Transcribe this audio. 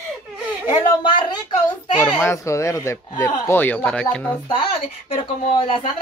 Es lo más rico ustedes. Por más joder de pollo, para que no. Tostada, pero como la Sandra.